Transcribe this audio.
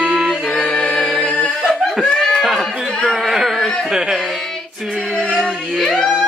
Happy birthday to you.